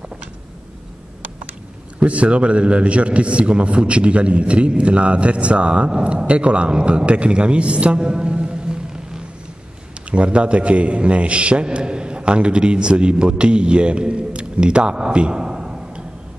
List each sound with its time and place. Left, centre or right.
2.0 s a man's voice: right